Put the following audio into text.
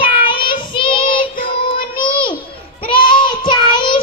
40 दुनी 43.